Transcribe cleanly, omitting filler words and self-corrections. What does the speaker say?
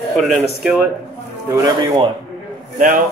Put it in a skillet, do whatever you want. Now,